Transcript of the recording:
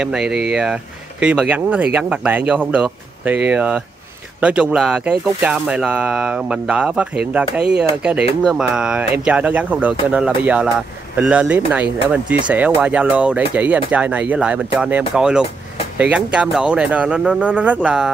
Em này thì khi mà gắn thì gắn bạc đạn vô không được. Thì nói chung là cái cốt cam này là mình đã phát hiện ra cái điểm mà em trai nó gắn không được, cho nên là bây giờ là mình lên clip này để mình chia sẻ qua Zalo để chỉ em trai này với lại mình cho anh em coi luôn. Thì gắn cam độ này nó rất là.